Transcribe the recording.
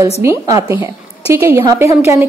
भी आते हैं। ठीक है, यहाँ पे हम क्या